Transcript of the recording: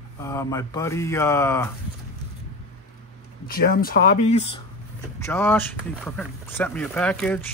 My buddy Jemz Hobbies, Josh, he sent me a package.